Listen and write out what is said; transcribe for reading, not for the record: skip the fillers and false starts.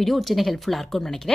Video ஒரு சின்ன ஹெல்ப்ஃபுல்லாக இருக்கும்னு நினைக்கிறேன்.